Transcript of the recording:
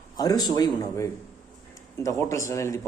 அறுசுவை உணவு. இந்த ஹோட்டல்ஸ்லாம் எழுதி.